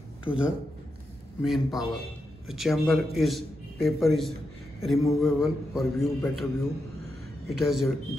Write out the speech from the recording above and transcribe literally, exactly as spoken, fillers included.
To the main power. The chamber is paper is removable for view, better view. It has a